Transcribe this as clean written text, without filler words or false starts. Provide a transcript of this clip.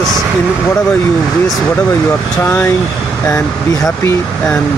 In whatever you wish, whatever you are trying, and be happy and.